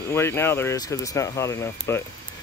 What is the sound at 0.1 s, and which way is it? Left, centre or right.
Speech, centre.